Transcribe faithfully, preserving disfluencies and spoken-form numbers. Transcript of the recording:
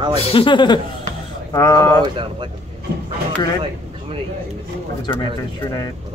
I like it. Uh, I'm always down with like Trunade. Like, coming to Enter main phase Trunade.